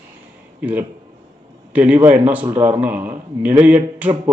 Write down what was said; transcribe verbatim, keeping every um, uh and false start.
இதில் தெளிவாக என்ன சொல்கிறாருன்னா, நிலையற்ற.